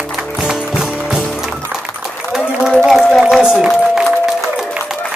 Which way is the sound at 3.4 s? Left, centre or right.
Centre.